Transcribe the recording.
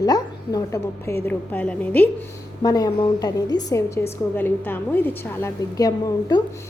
135 రూపాయలు అనేది మన అమౌంట్ అనేది సేవ్ చేసుకోగలుగుతాము. ఇది చాలా బిగ్ అమౌంట్.